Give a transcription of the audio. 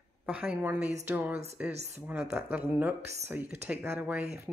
Behind one of these doors is one of that little nooks, so you could take that away if